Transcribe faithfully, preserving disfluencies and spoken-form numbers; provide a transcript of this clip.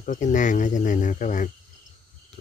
Có cái nang ở trên này nè các bạn.